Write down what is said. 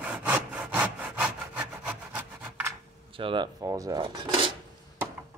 Until that falls out.